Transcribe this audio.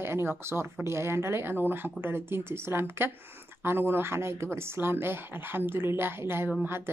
Anigaa kusoo horfadhiya ayaan dhalay. Aniguna waxaan ku dhalay diinta Islaamka. Aniguna waxaan ahay gabar Islaam ah, alxamdulilah, Ilaahay baa mahadda.